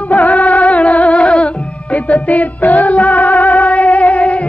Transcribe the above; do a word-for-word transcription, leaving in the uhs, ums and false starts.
بھانا تت تت لائے۔